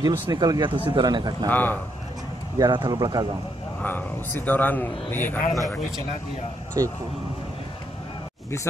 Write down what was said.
जुलूस निकल गया तो उसी दौरान घटना। हाँ, जा रहा था बड़का गाँव। हाँ, उसी दौरान ये घटना घटी। चला दिया। ठीक है।